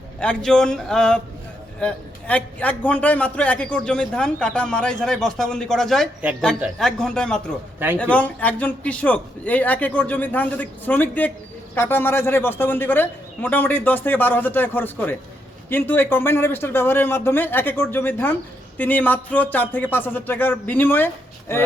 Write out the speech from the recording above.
একজন এক ঘন্টায় মাত্র 1 একর জমির ধান কাটা, মারাই, ঝাড়াই, বস্তাবন্দি করা যায়। এক ঘন্টায়? এক ঘন্টায় মাত্র। Thank you. এবং একজন কৃষক এই 1 একর জমির ধান যদি শ্রমিক দিয়ে কাটা, মারাই, ঝাড়াই, বস্তাবন্দি করে, মোটামুটি 10 থেকে 12 হাজার টাকা খরচ করে। কিন্তু এই কম্বাইন হারভেস্টার ব্যবহারের মাধ্যমে 1 একর জমির ধান তিনি মাত্র 4 থেকে 5 হাজার টাকার বিনিময়ে।